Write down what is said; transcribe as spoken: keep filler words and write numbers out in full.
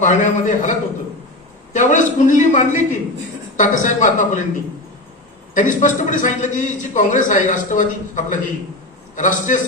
पाण्यामध्ये हलत होतं. त्यावेळेस कुंडली मांडली की तात्यासाहेब महात्मा फुलेंनी. त्यांनी स्पष्टपणे सांगितलं की जी काँग्रेस आहे, राष्ट्रवादी, आपलं ही राष्ट्रीय.